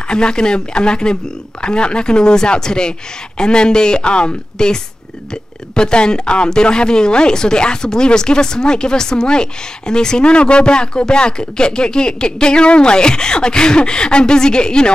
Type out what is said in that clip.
I'm not gonna lose out today. And then they don't have any light, so they ask the believers, give us some light, give us some light. And they say, no, no, go back, go back, get your own light. Like, I'm busy,